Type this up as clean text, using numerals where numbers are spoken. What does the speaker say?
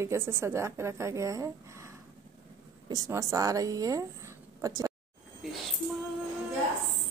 तरीके से सजा के रखा गया है। क्रिसमस आ रही है, 25 क्रिसमस।